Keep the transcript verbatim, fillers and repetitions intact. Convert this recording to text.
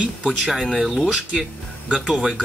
И по чайной ложке готовой.